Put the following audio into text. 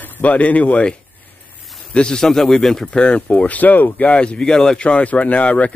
But anyway, this is something we've been preparing for. So, guys, if you got electronics right now, I recommend.